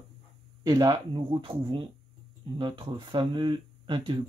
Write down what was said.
Et là, nous retrouvons notre fameux interrupteur.